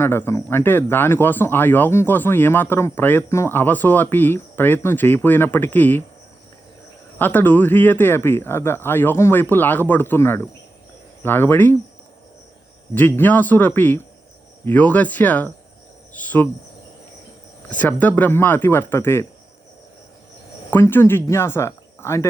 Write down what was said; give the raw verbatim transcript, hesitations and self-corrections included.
అతను. అంటే దానికోసం, ఆ యోగం కోసం ఏమాత్రం ప్రయత్నం అవసో అపి ప్రయత్నం చేయపోయినప్పటికీ అతడు హ్రియతే అపి అద ఆ యోగం వైపు లాగబడుతున్నాడు. లాగబడి జిజ్ఞాసురపి యోగస్య సు శబ్దబ్రహ్మ అతి వర్తతే. కొంచెం జిజ్ఞాస అంటే.